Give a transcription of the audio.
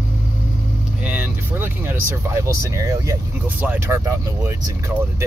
And if we're looking at a survival scenario, yeah, you can go fly a tarp out in the woods and call it a day.